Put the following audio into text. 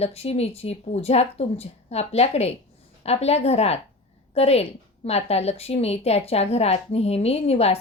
लक्ष्मीची पूजा आपल्याकडे आपल्या घरात करेल, माता लक्ष्मी त्याच्या घरात नेहमी निवास.